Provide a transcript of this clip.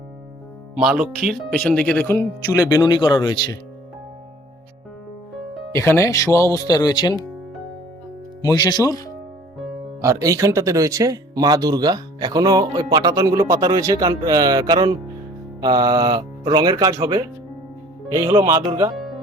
মা লক্ষ্মীর পেছন দিকে দেখুন চুলে বেনুনি করা রয়েছে। এখানে শোয়া অবস্থায় রয়েছেন মহিষাসুর, আর এইখানটাতে রয়েছে মা দুর্গা। এখনো ওই পাটাতনগুলো পাতা রয়েছে, কারণ রঙের কাজ হবে। এই হলো মা দুর্গা।